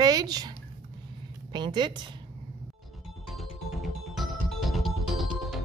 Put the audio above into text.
Page, paint it.